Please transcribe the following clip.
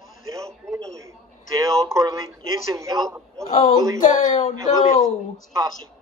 Dale Quarterley. Dale Quarterley. Houston. Oh, Dale, no. Caution.